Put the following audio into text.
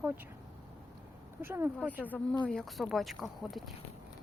Хоче. Вже не хоче за мною, як собачка ходить.